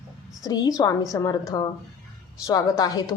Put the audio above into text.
श्री स्वामी समर्थ. स्वागत आहे.